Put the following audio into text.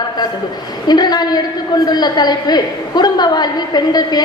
இன்று நான் எடுத்துக்கொண்டுள்ள தலைப்பு குடும்ப வாழ்வில் பெண்கள்.